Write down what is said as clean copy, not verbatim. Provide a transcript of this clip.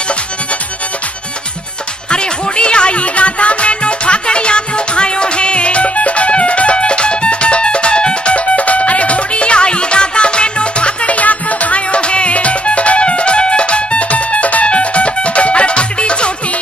अरे होड़ी आई राधा मैनो फागड़िया को आयो है। अरे होड़ी आई राधा मैनो फागड़िया को आयो है। अरे पकड़ी चोटी।